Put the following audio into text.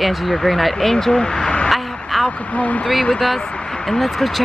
Angie, your Green Eyed Angel. I have Al Capone 3 with us, and let's go check.